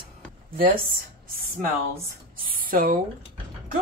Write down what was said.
This smells so good.